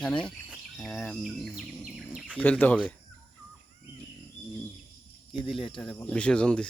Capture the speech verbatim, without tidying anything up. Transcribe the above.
এখানে আম, কি ফেলতে হবে। উম, কি দিলে এটারে বলে? বিসর্জন।